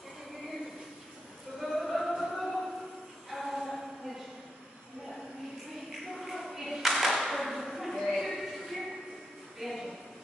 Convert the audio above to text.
Here, here, here, here. Go, go, go, go, go, go, go. Out, out, out. Banshee. Come here, come here, come here. Go, go, go. Banshee. Come on, here, here. Banshee.